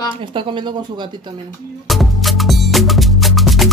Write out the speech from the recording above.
Está comiendo con su gatito, miren.